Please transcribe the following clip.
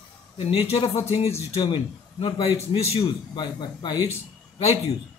The nature of a thing is determined not by its misuse, but by its right use.